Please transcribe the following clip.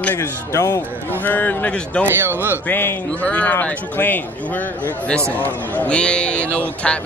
Niggas don't. You heard? Niggas don't. Hey, yo, look. Bang you heard? Behind what you claim. You heard? Listen, we ain't no capping.